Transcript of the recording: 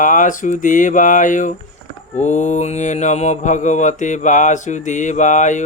বাসুদেবায়। ওং নমো ভগবতে বাসুদেবায়।